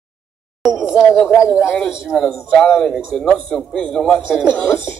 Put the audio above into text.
Za nadogradnju vrata. Meroši me razočarali, nek se nose u pizdu materinu.